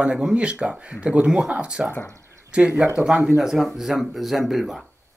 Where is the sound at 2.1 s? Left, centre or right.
Right.